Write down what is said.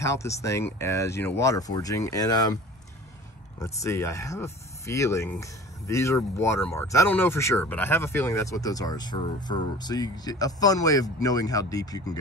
Tout this thing as, you know, waterforging. And let's see, I have a feeling these are watermarks. I don't know for sure, but I have a feeling that's what those are. For so you, a fun way of knowing how deep you can go.